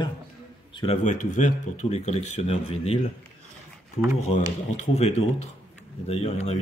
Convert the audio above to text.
Parce que la voie est ouverte pour tous les collectionneurs de vinyle, pour en trouver d'autres. Et d'ailleurs, il y en a une.